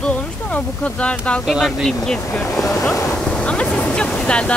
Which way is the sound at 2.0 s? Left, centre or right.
Centre.